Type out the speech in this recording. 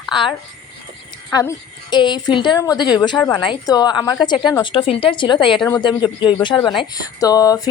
আর আমি এই ফিল্টারের মধ্যে জৈব সার বানাই। তো আমার কাছে একটা নষ্ট ফিল্টার ছিল, তাই এটার মধ্যে আমি জৈব সার বানাই। তো।